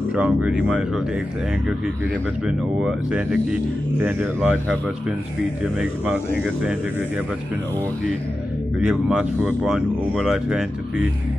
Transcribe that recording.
Strong, good, you might as well take the anchor feet, good, have a spin over center key, center light, have a spin speed, to make mouse anchor center, good, have a spin over key, good, have a mass for point overlight fantasy.